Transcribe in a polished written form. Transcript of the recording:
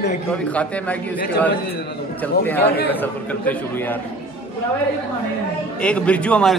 तो अभी खाते हैं मैगी, उसके बाद चलते हैं आगे का सफर करते हैं शुरू यार। एक बिरजू हमारे।